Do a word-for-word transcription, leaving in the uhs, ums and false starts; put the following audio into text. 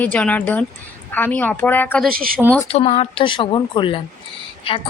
হে জনার্দন, আমি অপরা একাদশীর সমস্ত মাহাত্ম্য শ্রবণ করলাম। এখন।